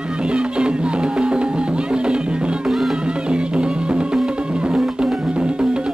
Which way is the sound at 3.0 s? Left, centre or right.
Centre.